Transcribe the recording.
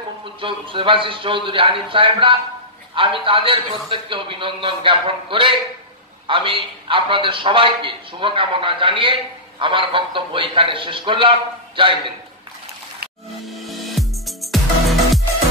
দেবাশিস চৌধুরী, হানিফ সাহেবরা, আমি তাদের প্রত্যেককে অভিনন্দন জ্ঞাপন করে আমি আপনাদের সবাইকে শুভকামনা জানিয়ে আমার বক্তব্য এখানে শেষ করলাম। জয় হিন্দ।